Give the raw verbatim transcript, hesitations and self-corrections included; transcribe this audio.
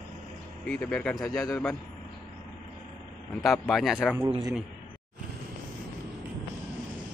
Jadi kita biarkan saja teman-teman. Mantap, banyak sarang burung sini.